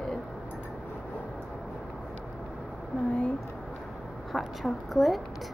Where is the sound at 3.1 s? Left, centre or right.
Centre.